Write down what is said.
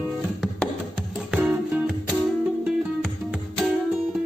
(no speech)